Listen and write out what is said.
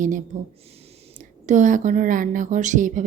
নেব। তো এখনও রান্নাঘর সেইভাবে।